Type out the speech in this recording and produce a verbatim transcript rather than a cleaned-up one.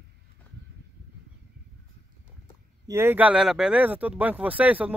E aí galera, beleza? Tudo bem com vocês? Todo mundo